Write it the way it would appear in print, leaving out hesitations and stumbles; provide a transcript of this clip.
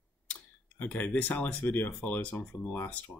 Okay, this Alice video follows on from the last one.